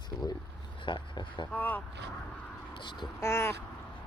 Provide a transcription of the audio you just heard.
Целуем. Ха-ха-ха. Что?